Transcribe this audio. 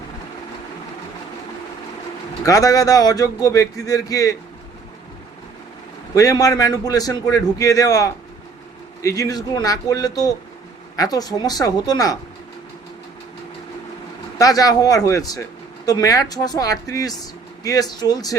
গাদা গাদা অযোগ্য ব্যক্তিদেরকে ওএমআর ম্যানিপুলেশন করে ঢুকিয়ে দেওয়া, এই জিনিসগুলো না করলে তো এত সমস্যা হতো না। তা যা হওয়ার হয়েছে। তো ম্যাট 638 কেস চলছে।